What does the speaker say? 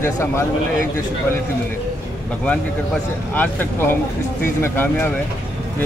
जैसा माल मिले, एक जैसी क्वालिटी मिले। भगवान की कृपा से आज तक तो हम इस चीज़ में कामयाब है।